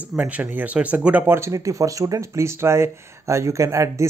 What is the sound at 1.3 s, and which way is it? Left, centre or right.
Speech, right.